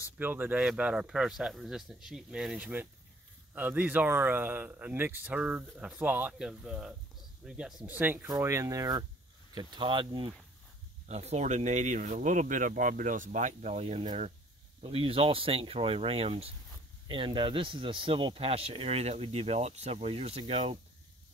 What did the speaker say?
Spiel today about our parasite-resistant sheep management. These are a mixed herd, a flock of, we've got some St. Croix in there, Katahdin, Florida Native, there's a little bit of Barbados Blackbelly in there, but we use all St. Croix rams. And this is a silvopasture area that we developed several years ago.